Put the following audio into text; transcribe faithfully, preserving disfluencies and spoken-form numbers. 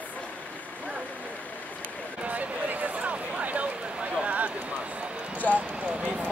Wide open like that.